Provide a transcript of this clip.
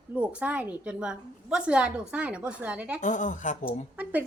ลูกชายนี่จนว่าบ่เชื่อลูกชายน่ะบ่เชื่อเลยเด้ เออเออครับผม มันเป็น